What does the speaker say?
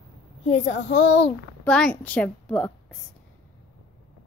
He has a whole bunch of books.